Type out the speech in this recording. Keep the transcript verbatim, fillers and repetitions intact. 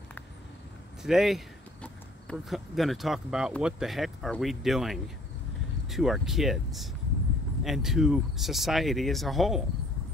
Today, we're going to talk about what the heck are we doing to our kids and to society as a whole.